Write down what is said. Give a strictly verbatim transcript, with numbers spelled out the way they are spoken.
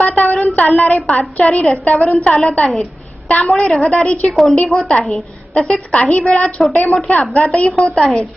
फुटपाथावरून चालणारे पादचारी रस्त्यावरून चालत आहेत. त्यामुळे रहदारीची कोंडी होत आहे. तसेच काही वेळा छोटे मोठे अपघातही होत आहेत.